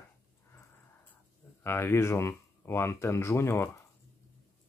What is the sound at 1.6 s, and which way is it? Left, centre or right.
Speech, left.